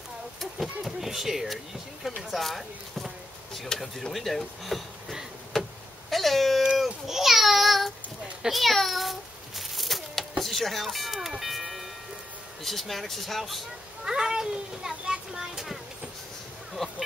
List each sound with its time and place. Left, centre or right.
0.4 s speech: centre
3.6 s speech: centre
3.9 s speech: centre
5.5 s vehicle: centre
7.1 s a sound: centre
12.6 s speech: centre
14.0 s a child's voice: centre
16.8 s a sound: centre